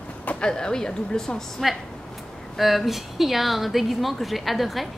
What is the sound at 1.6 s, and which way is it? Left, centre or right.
A woman's voice, centre.